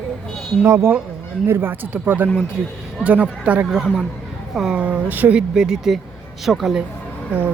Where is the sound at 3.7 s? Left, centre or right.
Centre.